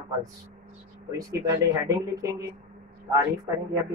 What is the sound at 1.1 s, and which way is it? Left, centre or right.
Speech, centre.